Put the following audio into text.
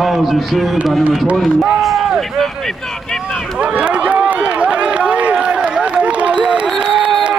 Ball is received by number 20. There you go!